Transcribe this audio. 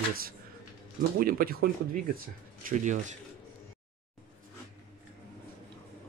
Ну, будем потихоньку двигаться. Что делать?